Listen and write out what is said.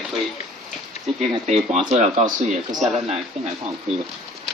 开，这间的地盘做了够媠的，阁啥咱来转来看有开无？